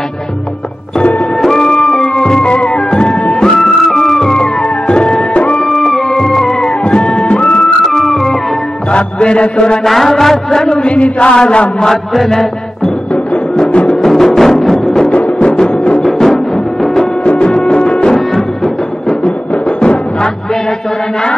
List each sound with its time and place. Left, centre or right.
1.4 s music: centre
5.6 s music: centre
6.6 s music: centre
7.8 s organ: centre
8.9 s mantra: left
9.8 s mantra: centre
11.9 s mantra: centre
13.6 s music: left
14.0 s music: centre
15.0 s music: left
15.3 s music: centre
16.0 s music: centre
16.9 s music: left